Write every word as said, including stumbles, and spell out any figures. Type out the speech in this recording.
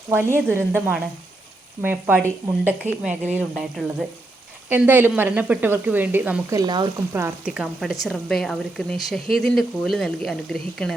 വലിയ ദുരന്തമാണ് മേപ്പാടി മുണ്ടക്കൈ മേഖലയിൽ ഉണ്ടായിട്ടുള്ളത്. എന്തായാലും മരണപ്പെട്ടവർക്ക് വേണ്ടി നമുക്കെല്ലാവർക്കും പ്രാർത്ഥിക്കാം. പടച്ച റബ്ബേ, അവർക്ക് നീ ഷഹീദിന്റെ കൂലി നൽകി അനുഗ്രഹിക്കണേ.